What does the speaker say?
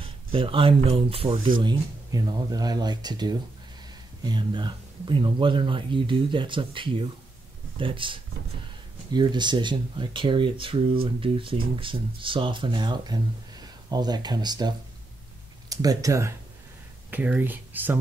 that I'm known for doing, you know, that I like to do. And, you know, whether or not you do, that's up to you. That's your decision. I carry it through and do things and soften out and all that kind of stuff. But carry some.